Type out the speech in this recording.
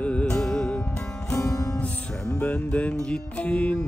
Sen benden gittin.